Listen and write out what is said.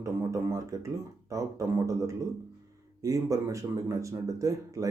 Tomato మార్కెట్లో top tomato ధరలు. ఈ ఇన్ఫర్మేషన్ మీకు నచ్చినట్టయితే లైక్.